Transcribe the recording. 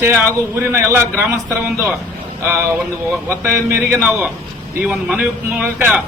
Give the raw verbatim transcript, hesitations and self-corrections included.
ಹಾಗೂ ಊರಿನ ಎಲ್ಲ ಗ್ರಾಮಸ್ಥರ ಒಂದು ಆ, ಒಂದು ಒತ್ತಾಯದ ಮೇರೆಗೆ ನಾವು ಈ ಒಂದು ಮನವಿ ಮೂಲಕ.